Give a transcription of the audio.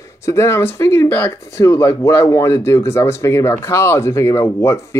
So then I was thinking back to like what I wanted to do, because I was thinking about college and thinking about what